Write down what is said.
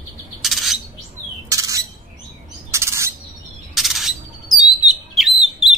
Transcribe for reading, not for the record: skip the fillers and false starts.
(no speech)